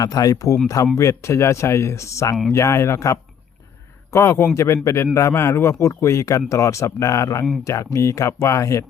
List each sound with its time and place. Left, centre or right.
0.0 s speech: left